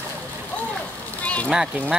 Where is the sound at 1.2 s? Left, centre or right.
Centre.